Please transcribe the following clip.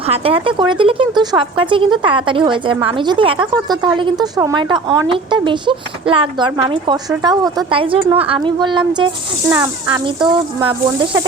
হাতে হাতে করে দিলে কিন্তু সব কাজই কিন্তু তাড়াতাড়ি হয়ে যায়। মামি যদি একা করতো তাহলে কিন্তু সময়টা অনেকটা বেশি লাগতো আর মামির কষ্টটাও হতো। তাই জন্য আমি বললাম যে না, আমি তো বোনদের সাথে।